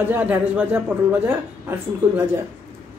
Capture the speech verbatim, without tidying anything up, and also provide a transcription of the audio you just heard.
ভাজা, ঢ্যাঁড়স ভাজা, পটল ভাজা আর ফুলকপি ভাজা।